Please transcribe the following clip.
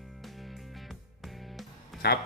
ครับ